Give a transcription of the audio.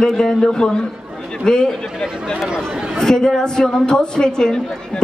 Ve Dendof'un ve federasyonun, TOSFED'in.